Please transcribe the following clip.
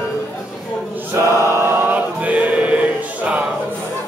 Żadnych szans.